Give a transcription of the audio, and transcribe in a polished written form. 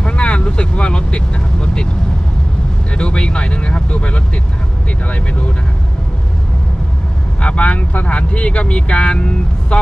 ข้างหน้ารู้สึกว่ารถติดนะครับรถติด เดี๋ยวดูไปอีกหน่อยนึงนะครับ ดูไปรถติดนะครับ ติดอะไรไม่รู้นะฮะ บางสถานที่ก็มีการซ่อม